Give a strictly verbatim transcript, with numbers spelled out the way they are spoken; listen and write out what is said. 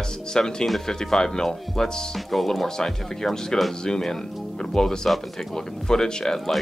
seventeen to fifty-five mil. Let's go a little more scientific here. I'm just gonna zoom in. I'm gonna blow this up and take a look at the footage at like